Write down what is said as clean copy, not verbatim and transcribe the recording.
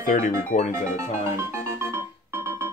30 recordings at a time.